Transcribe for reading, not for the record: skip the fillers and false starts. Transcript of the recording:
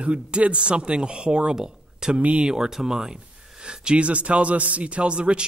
Who did something horrible to me or to mine. Jesus tells us, he tells the rich